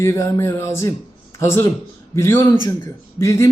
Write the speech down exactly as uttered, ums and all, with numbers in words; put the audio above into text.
Vermeye razıyım. Hazırım. Biliyorum çünkü. Bildiğim.